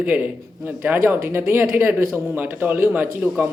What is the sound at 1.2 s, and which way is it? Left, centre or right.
Speech, right.